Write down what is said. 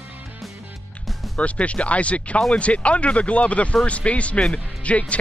First pitch to Isaac Collins, hit under the glove of the first baseman, Jake.